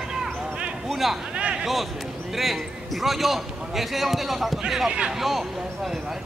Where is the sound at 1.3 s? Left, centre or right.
Centre.